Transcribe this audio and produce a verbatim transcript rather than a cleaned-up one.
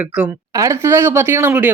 இருக்கும். அடுத்ததாக பார்த்தீங்கன்னா நம்மளுடைய.